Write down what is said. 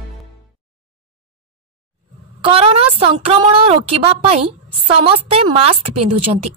Corona ସଂକ୍ରମଣ ରୋକିବା ପାଇଁ ସମସ୍ତେ ମାସ୍କ ପିନ୍ଧୁଛନ୍ତି।